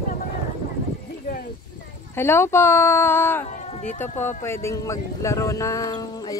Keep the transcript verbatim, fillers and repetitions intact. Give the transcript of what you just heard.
Hello po! Dito po pwedeng maglaro ng...